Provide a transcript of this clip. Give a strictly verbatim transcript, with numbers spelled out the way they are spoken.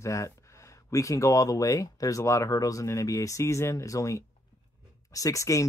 That we can go all the way. There's a lot of hurdles in an N B A season. There's only six games.